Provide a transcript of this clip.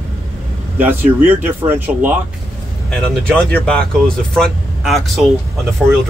That's your rear differential lock. And on the John Deere backhoes, the front axle on the four-wheel